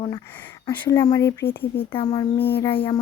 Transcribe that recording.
না। আসলে আমার এই পৃথিবীতে আমার মেয়েরাই আমার।